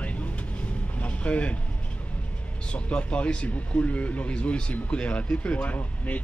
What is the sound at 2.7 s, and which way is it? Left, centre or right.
Speech, left.